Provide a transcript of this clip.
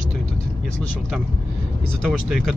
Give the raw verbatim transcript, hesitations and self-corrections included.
Что этот, я слышал, там из-за того, что.